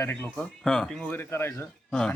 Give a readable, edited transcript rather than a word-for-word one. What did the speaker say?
Direct लोक cutting वगैरे करायचं.